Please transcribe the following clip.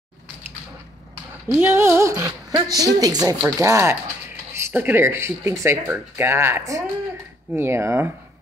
Yeah. She thinks I forgot. Look at her. She thinks I forgot. Yeah.